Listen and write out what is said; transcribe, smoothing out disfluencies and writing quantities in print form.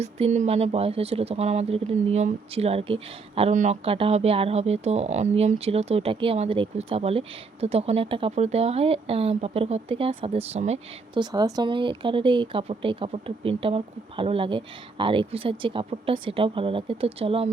দিন মানে বয়স হয়েছিলো তখন আমাদের এখানে নিয়ম ছিল আর কি, আরও নখ কাটা হবে আর হবে, তো নিয়ম ছিল, তো ওটাকেই আমাদের একুশা বলে। তো তখন একটা কাপড় দেওয়া হয় বাপের ঘর থেকে, আর সাদের সময়। তো সাদার সময়কারের এই কাপড়টার প্রিন্টটা আমার খুব ভালো লাগে, আর একুশার যে কাপড়টা সেটাও ভালো লাগে। তো চলো আমি।